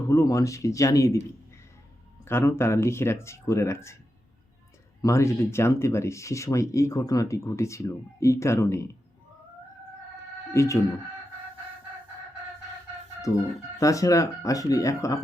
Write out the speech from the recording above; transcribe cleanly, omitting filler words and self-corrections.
হলেও মানুষকে জানিয়ে দিবে, কারণ তারা লিখে রাখছে, করে রাখছে। মানুষ যদি জানতে পারে সে সময় এই ঘটনাটি ঘটেছিল এই কারণে, এই জন্য। তো তাছাড়া আসলে এখন।